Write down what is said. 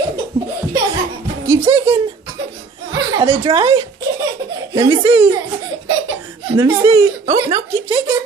Keep shaking. Are they dry? Let me see. Let me see. Oh, no, keep shaking.